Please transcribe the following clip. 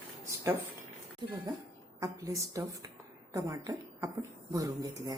Stuffed. हे बघा, आपले स्टफ्ड टमाटर आपण भरून घेतले.